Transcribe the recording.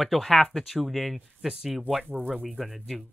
But you'll have to tune in to see what we're really going to do.